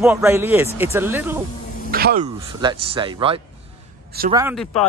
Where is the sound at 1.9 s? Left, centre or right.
Right.